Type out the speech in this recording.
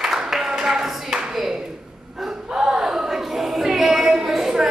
You're about to see a game. A game. A game which.